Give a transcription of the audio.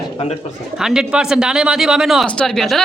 100%। 100%। ডানে মাদি, বামে নর, মাস্টার পেয়ার, তাই না?